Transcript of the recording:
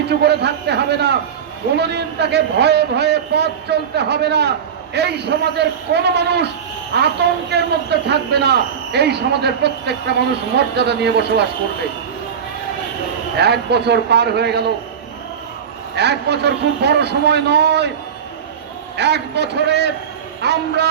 নিচু করে থাকতে হবে না, কোনোদিন তাকে ভয়ে ভয়ে পথ চলতে হবে না। এই সমাজের কোন মানুষ আতঙ্কের মধ্যে থাকবে না। এই সমাজের প্রত্যেকটা মানুষ মর্যাদা নিয়ে বসবাস করবে। এক বছর পার হয়ে গেল। এক বছর খুব বড় সময় নয়। এক বছরে আমরা।